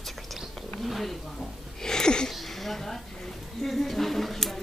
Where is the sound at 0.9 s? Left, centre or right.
Centre.